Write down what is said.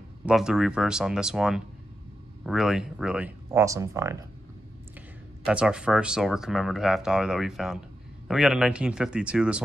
Love the reverse on this one. Really, really awesome find. That's our first silver commemorative half dollar that we found. And we got a 1952. This